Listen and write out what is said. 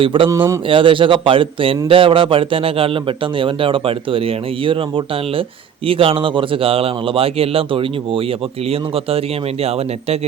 ഇവിടെ നിന്നും ഏകദേശമൊക്കെ പഴുത്ത്, എൻ്റെ അവിടെ പഴുത്തതിനേക്കാളിലും പെട്ടെന്ന് ഇവൻ്റെ അവിടെ പഴുത്ത് വരികയാണ്. ഈ ഒരു റംബൂട്ടാനിൽ ഈ കാണുന്ന കുറച്ച് കാകളാണുള്ളത്, ബാക്കിയെല്ലാം തൊഴിഞ്ഞു പോയി. അപ്പോൾ കിളിയൊന്നും കൊത്താതിരിക്കാൻ വേണ്ടി അവൻ നെറ്റൊക്കെ.